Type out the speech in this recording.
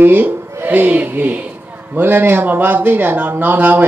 သီၝ်ဂ့ၩ။ မူၭလၧၩ့န့ ဟမဘၪသံၪဒဲနီၪ နီၪထၪဝ့ၫ